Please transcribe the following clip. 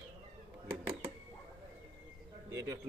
দিয়ে দিলাম। দিয়ে এটা একটু।